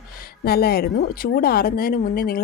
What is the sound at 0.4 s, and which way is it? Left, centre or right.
A woman's voice, left.